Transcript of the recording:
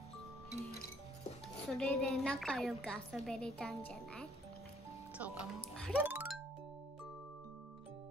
それで仲良く遊べれたんじゃない？そうかも。